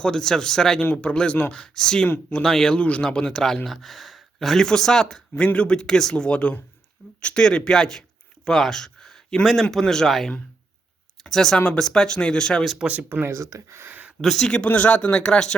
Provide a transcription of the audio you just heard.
Знаходиться в середньому приблизно 7, вона є лужна або нейтральна. Гліфосат, він любить кислу воду 4-5 pH. І ми ним понижаємо. Це саме безпечний і дешевий спосіб понизити. Достільки понижати найкраще.